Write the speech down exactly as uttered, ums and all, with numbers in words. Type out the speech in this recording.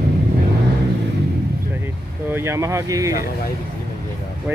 सही। तो यामाहा की यामाहा वाई बिजली मिल जाएगा।